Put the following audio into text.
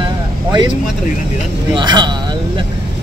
Poin. Semua terheran-heran. Walah.